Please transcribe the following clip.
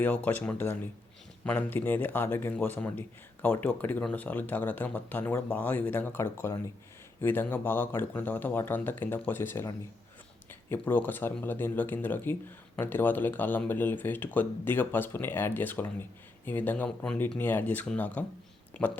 అవకాశం ఉంటుందండి. మనం తినేది ఆరోగ్యం కోసం అండి. కాబట్టి ఒకటికి రెండు సార్లు జాగ్రత్తగా మొత్తాన్ని కూడా బాగా ఈ విధంగా కడుక్కోవాలండి. ఈ విధంగా బాగా కడుక్కున్న తర్వాత వాటర్ అంతా కింద పోసేసేయాలండి. ఇప్పుడు ఒకసారి మళ్ళీ దీంట్లోకి ఇందులోకి మన తిరువాతలోకి అల్లం వెల్లుల్లి పేస్ట్, కొద్దిగా పసుపుని యాడ్ చేసుకోవాలండి. ఈ విధంగా రెండింటిని యాడ్ చేసుకున్నాక మొత్తం.